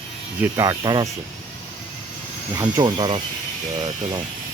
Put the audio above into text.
이제 딱 달았어. 한쪽은 달았어. 깨끗하게.